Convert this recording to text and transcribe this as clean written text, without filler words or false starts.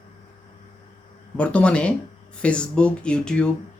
বর্তমানে Facebook, YouTube,